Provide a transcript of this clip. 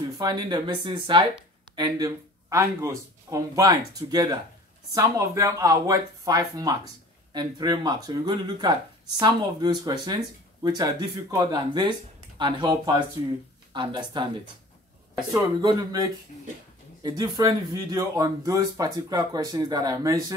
Finding the missing side and the angles combined together. Some of them are worth 5 marks and 3 marks. So we're going to look at some of those questions which are difficult than this and help us to understand it. So we're going to make a different video on those particular questions that I mentioned.